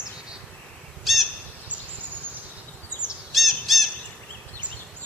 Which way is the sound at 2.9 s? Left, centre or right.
Left.